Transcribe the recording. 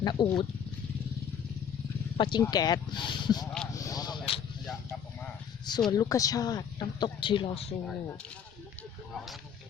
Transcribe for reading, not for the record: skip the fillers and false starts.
น้าอูด ปาจิงแก๊ส สวนลูกชาติน้ำตกทีลอซู